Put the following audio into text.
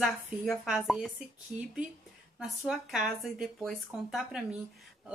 Desafio a fazer esse quibe na sua casa e depois contar pra mim.